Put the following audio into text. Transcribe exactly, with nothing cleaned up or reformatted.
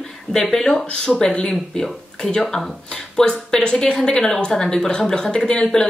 De pelo súper limpio, que yo amo. Pues, pero sé que hay gente que no le gusta tanto y, por ejemplo, gente que tiene el pelo